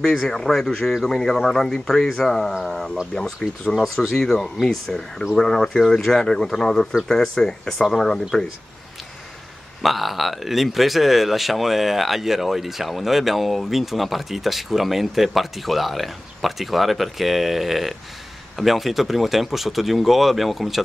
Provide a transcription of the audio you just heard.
Reduce domenica da una grande impresa, l'abbiamo scritto sul nostro sito. Mister, recuperare una partita del genere contro Nuova Tor Tre Teste è stata una grande impresa. Ma le imprese lasciamole agli eroi, diciamo. Noi abbiamo vinto una partita sicuramente particolare, particolare perché abbiamo finito il primo tempo sotto di un gol, abbiamo cominciato